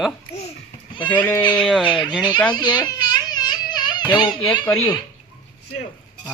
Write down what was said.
પછી ઓલી ઝીણી કાં કે કેવું કેક કર્યું?